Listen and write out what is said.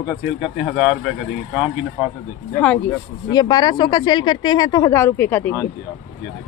का सेल करते हैं, 1000 रुपए का देंगे। काम की नफासत देखें। हाँ जी, ये 1200 का सेल करते हैं तो 1000 रुपये का देंगे। हाँ जी, आपको ये।